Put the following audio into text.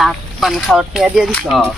পান খাওয়ার টাকা দিয়ে দিচ্ছি।